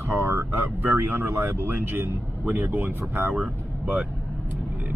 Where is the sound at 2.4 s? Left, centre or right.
Right.